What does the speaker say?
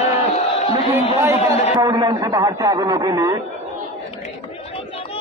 लेकिन boundary line से बाहर 4 रनों के लिए।